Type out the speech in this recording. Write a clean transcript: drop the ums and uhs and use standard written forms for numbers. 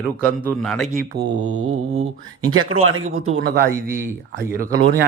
ఎరుకందు నణగిపోవు. ఇంకెక్కడో అణిగిపోతూ ఉన్నదా ఇది? ఆ ఎరుకలోనే.